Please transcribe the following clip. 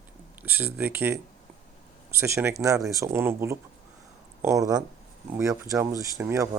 Sizdeki seçenek neredeyse onu bulup oradan bu yapacağımız işlemi yaparak.